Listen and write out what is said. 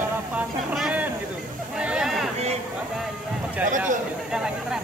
Balapan keren gitu. Keren. Gaya. Yang lagi tren.